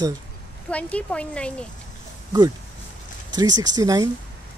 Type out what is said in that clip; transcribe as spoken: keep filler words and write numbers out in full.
Twenty point nine eight. Good. Three sixty nine.